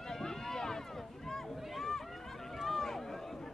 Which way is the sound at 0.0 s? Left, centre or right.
Centre.